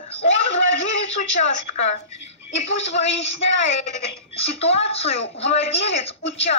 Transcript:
Он владелец участка. И пусть выясняет ситуацию владелец участка.